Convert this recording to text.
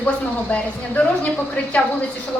8 березня дорожнє покриття вулиці.